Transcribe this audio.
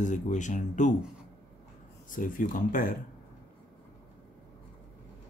Is equation 2. So if you compare